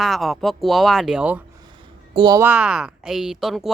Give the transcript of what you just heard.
ออกเพราะกลัวว่าเดี๋ยว กลัวว่าไอ้ต้นกล้วย